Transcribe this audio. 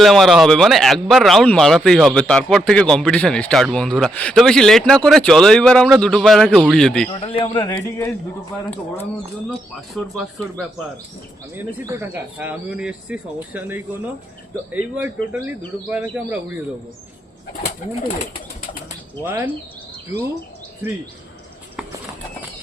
মারা হবে, মানে একবার রাউন্ড মারাতেই হবে, তারপর থেকে কম্পিটিশন স্টার্ট বন্ধুরা। তো বেশি লেট না করে চলো এবার আমরা দুটো পায়রাকে উড়িয়ে দিই। টোটালি আমরা রেডি গাইস দুটো পায়রাকে ওড়ানোর জন্য। 500-র 500-র ব্যাপার। আমি এনেছি তো টাকা, হ্যাঁ আমিও নিয়ে এসেছি, সমস্যা নেই কোনো। তো এইবার টোটালি দুটো পায়রাকে আমরা উড়িয়ে দেবো এখান থেকে। 1 2 3।